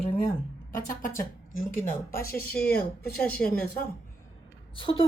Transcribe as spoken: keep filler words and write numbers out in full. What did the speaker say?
그러면 바짝바짝 윤기 나고 빠시시하고 뿌샤시 하면서 소독.